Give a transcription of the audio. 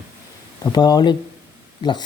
ต่อไปเอาเลขหลัก